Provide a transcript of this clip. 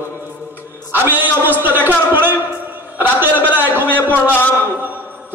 আমি এই অবস্থা দেখার পরে রাতের বেলায় ঘুমিয়ে পড়লাম।